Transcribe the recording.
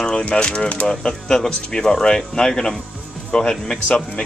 I don't really measure it, but that looks to be about right. Now you're going to go ahead and mix up and make